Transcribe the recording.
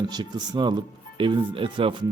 Çıktısını alıp evinizin etrafında.